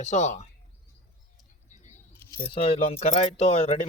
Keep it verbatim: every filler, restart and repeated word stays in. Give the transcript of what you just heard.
So so ಇಲ್ಲೊಂದು ಕರ ಇತ್ತು, ರೆಡಿ.